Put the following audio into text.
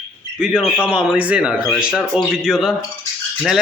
Videonun tamamını izleyin arkadaşlar. O videoda neler